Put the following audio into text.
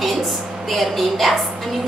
Hence, they are named as unusual.